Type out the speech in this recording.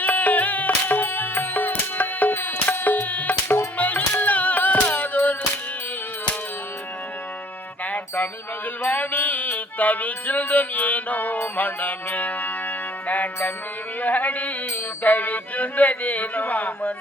உண்மையில்லாதொரு நான் தனிமையில் வாடி தவிக்கின்றேன் ஏனோ மனமே, நான் தனிமையில் வாடி தவிக்கின்றதேனோ.